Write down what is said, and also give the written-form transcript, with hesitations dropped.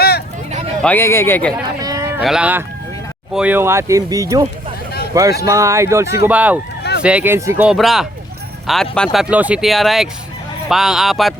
Okay. Teka lang ha. Po yung ating video. First mga idol si Cubao. Second si Cobra. At pantatlo si TRX. Pang-apat.